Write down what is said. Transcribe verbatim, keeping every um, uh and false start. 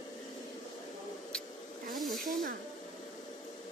打的挺深的。